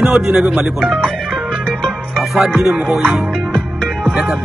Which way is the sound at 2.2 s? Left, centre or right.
Centre.